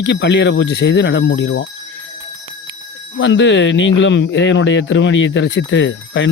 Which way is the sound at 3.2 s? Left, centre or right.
Left.